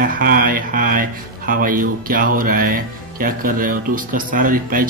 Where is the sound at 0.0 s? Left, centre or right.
Right.